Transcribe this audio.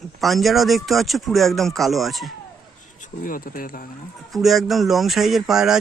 পাঞ্জাটাও দেখতে পাচ্ছ পুরো একদম কালো আছে, ছবি অতটা লাগে না, পুরো একদম লং সাইজের পায়রা।